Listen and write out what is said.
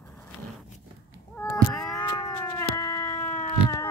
(no speech)